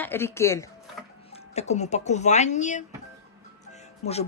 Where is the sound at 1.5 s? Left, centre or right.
Centre.